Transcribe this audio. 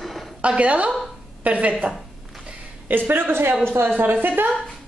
Ha quedado perfecta. Espero que os haya gustado esta receta.